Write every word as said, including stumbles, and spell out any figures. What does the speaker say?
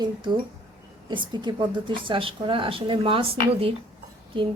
কিন্তু এসপিকে পদ্ধতির চাষ করা। আসলে মাছ নদীর, কিন্তু।